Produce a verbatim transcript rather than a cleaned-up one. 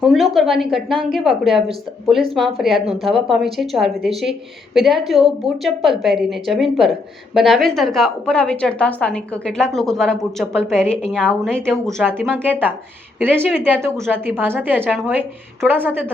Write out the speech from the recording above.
હુમલો કરવાની ઘટના અંગે વાઘોડિયા વિસ્ત- પોલીસમાં ફરિયાદ નોંધાવા પામી છે. ચાર વિદેશી વિદ્યાર્થીઓ બૂટ ચપ્પલ પહેરીને જમીન પર બનાવેલ દરગાહ ઉપર આવી ચડતા સ્થાનિક કેટલાક લોકો દ્વારા બૂટ ચપ્પલ પહેરી અહીંયા આવવું નહીં તેવું ગુજરાતીમાં કહેતા વિદેશી વિદ્યાર્થીઓ ગુજરાતી ભાષાથી અજાણ હોય ટોળા સાથે.